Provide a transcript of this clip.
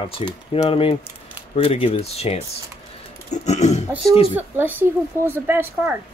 Two. You know what I mean? We're going to give it its chance. Let's see who pulls the best card.